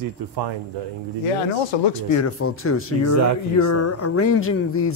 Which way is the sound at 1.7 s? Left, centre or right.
Left.